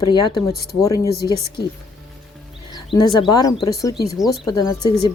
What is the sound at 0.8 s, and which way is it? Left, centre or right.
Speech, centre.